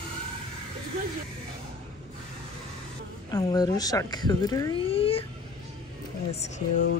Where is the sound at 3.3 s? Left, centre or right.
Centre.